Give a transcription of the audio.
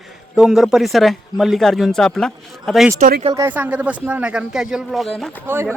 डोंगर परिसर आहे मल्लिकार्जुनचा आपला. आता हिस्टॉरिकल काय सांगत बसणार नाही, कारण कॅज्युअल ब्लॉग आहे ना.